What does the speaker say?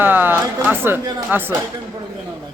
असं असं.